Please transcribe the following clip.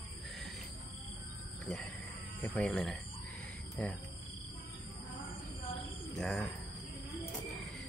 Cái phen này nè. Đó.